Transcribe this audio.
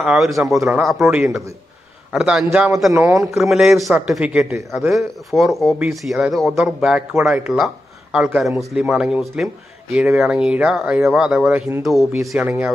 ആ ഒരു സംഭവത്തിലാണ് അപ്ലോഡ് ചെയ്യേണ്ടത്. അടുത്ത അഞ്ചാമത്തെ non creamy layer certificate, അത് ഫോർ OBC, അതായത് ഒതർ ബാക്ക്വേർഡ് ആയിട്ടുള്ള ആൾക്കാർ, മുസ്ലിം ആണെങ്കിൽ മുസ്ലിം, ഈഴവയാണെങ്കിൽ ഈഴവ, അതേപോലെ ഹിന്ദു OBC ആണെങ്കിൽ.